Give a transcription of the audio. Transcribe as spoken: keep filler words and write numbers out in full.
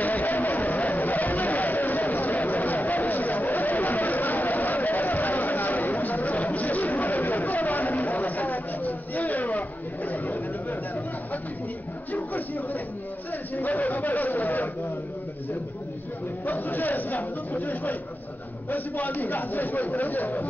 جيب كرسي. ادخل جاي ادخل جاي شوي. بس يبغى عليك أحد جاي شوي.